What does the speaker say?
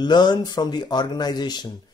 Learn from the organization.